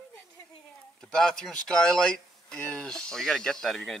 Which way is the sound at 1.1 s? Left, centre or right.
Centre.